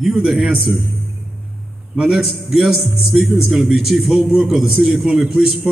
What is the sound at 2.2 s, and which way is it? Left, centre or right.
A man's voice, centre.